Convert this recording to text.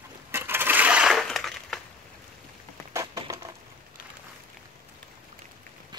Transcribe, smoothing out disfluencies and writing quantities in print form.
(no speech)